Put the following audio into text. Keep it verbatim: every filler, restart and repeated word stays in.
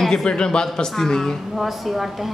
इनके पेट में बात पचती नहीं है। बहुत सी औरतें हैं।